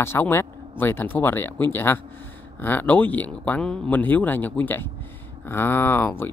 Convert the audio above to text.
6 m về thành phố Bà Rịa quý anh chị ha. Đối diện quán Minh Hiếu đây nha quý anh chị. Vị.